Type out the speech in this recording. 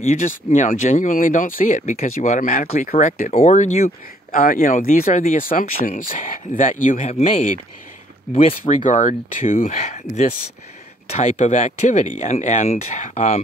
You just, genuinely don't see it because you automatically correct it. Or these are the assumptions that you have made with regard to this type of activity. And